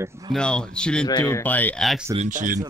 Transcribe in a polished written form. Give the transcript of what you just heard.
No, she didn't do it by accident. She didn't.